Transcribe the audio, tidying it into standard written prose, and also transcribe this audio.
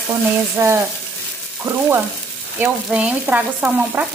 Japonesa crua, eu venho e trago o salmão pra cá.